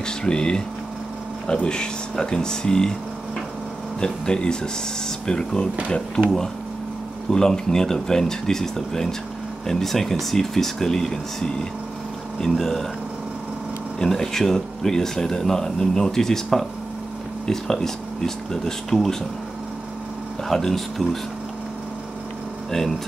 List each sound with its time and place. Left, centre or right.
0.0 s speech: centre
4.0 s speech: centre
7.2 s speech: centre
13.9 s speech: centre
20.4 s speech: centre
22.7 s speech: centre